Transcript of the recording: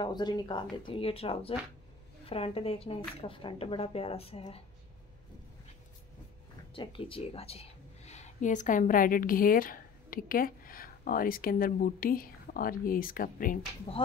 Trouser ही निकाल देती हूँ। ये ट्राउज़र फ्रंट देख लें, इसका फ्रंट बड़ा प्यारा सा है, चेक कीजिएगा जी। ये इसका एम्ब्रॉयडर्ड घेर, ठीक है, और इसके अंदर बूटी और ये इसका प्रिंट बहुत।